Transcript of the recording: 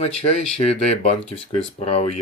Означає, що ідеї банківської справи.